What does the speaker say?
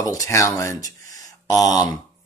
Talent.